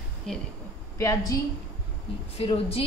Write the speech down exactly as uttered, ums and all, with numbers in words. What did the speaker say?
ये देखो प्याजी, फिरोजी।